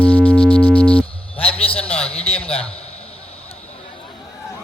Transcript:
Vibration নয়, EDM গান।